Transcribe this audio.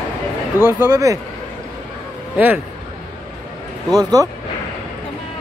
Tu gostou, bebê? Eric? Tu gostou?